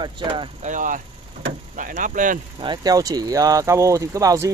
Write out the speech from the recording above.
Đây rồi, đại nắp lên. Đấy, keo chỉ cabo thì cứ bao di.